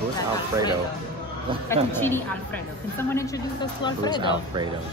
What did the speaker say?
Who's Alfredo? Fettuccine Alfredo. Can someone introduce us to Alfredo? Who's Alfredo?